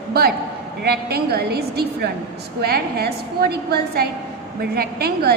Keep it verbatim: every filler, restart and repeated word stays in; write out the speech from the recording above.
But rectangle is different. Square has four equal side, but rectangle.